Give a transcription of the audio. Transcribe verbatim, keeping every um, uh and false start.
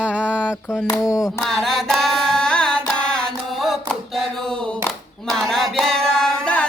લાખનો. મારા દાદાનો કૂતરો, મારા ભૈરવ.